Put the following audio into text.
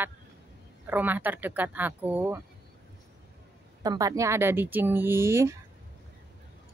Rumah terdekat aku. Tempatnya ada di Tsing Yi.